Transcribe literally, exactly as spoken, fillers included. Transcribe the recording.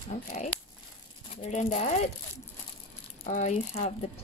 Okay. Other than that, uh, you have the